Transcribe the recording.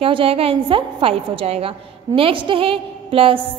क्या हो जाएगा आंसर? 5 हो जाएगा। नेक्स्ट है प्लस।